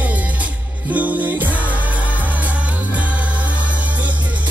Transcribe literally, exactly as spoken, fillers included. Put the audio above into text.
눈을 감아.